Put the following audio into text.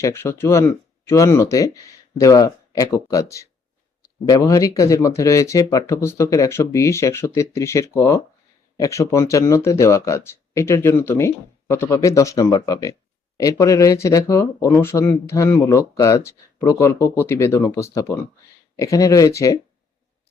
154-তে দেওয়া একক কাজ। ব্যবহারিক কাজের মধ্যে রয়েছে পাঠ্যপুস্তকের 120, 133-এর ক, 155-তে দেওয়া কাজ। এটার জন্য তুমি কত পাবে? 10 নম্বর পাবে। এরপরে রয়েছে দেখো অনুসন্ধানমূলক কাজ, প্রকল্প প্রতিবেদন উপস্থাপন। এখানে রয়েছে।